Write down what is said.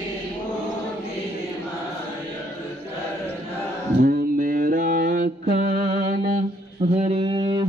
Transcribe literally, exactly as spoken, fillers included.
हो मेरा काम गरीब।